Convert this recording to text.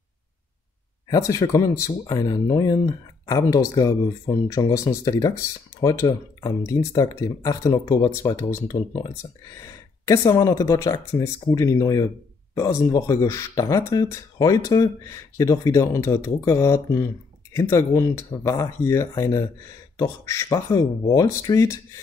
Herzlich willkommen zu einer neuen Abendausgabe von John Gossens Daily DAX, heute am Dienstag, dem 8. Oktober 2019. Gestern war noch der deutsche Aktienindex gut in die neue Börsenwoche gestartet, heute jedoch wieder unter Druck geraten. Hintergrund war hier eine doch schwache Wall Street.